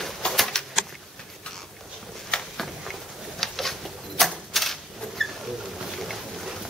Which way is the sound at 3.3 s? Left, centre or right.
Centre.